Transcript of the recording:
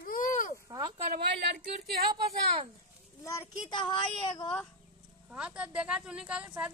हाँ करवाई, लड़की उड़की है पसंद? लड़की तो है एगो। हाँ तो देखा सुनी का शादी।